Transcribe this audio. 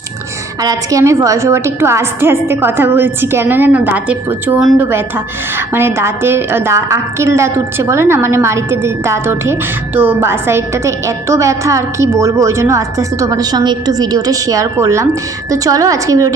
আর আজকে আমি ভয়েস ওভারটা একটু আস্তে আস্তে কথা বলছি, কেন জানো দাঁতে প্রচণ্ড ব্যথা, মানে দাঁতের আক্কেল দাঁত উঠছে বলে না, মানে মাড়িতে দাঁত ওঠে, তো বা সাইডটাতে এত ব্যথা আর কি বলবো, ওই জন্য আস্তে আস্তে তোমাদের সঙ্গে একটু ভিডিওটা শেয়ার করলাম। তো চলো আজকে ভিডিওটা।